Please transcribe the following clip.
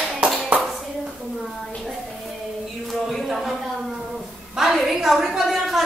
0,75. Bale, venga, aurreko aldean.